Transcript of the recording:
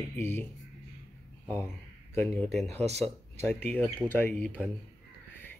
移，根有点褐色，在第二步再移盆。